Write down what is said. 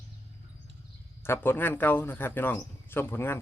ครับผลงานเก่านะครับพี่น้องชมผลงาน